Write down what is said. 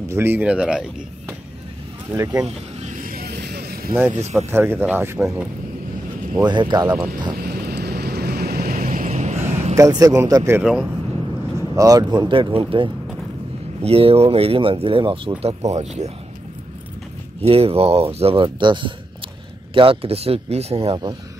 धुली भी नज़र आएगी। लेकिन मैं जिस पत्थर की तलाश में हूँ वो है काला पत्थर। कल से घूमता फिर रहा हूँ और ढूंढते ढूंढते ये वो मेरी मंजिल मकसूद तक पहुँच गया। ये वाह ज़बरदस्त, क्या क्रिस्टल पीस है यहाँ पर।